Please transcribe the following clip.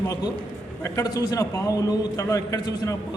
మాకు ఎక్కడ చూసిన పాములు, ఎక్కడ చూసిన.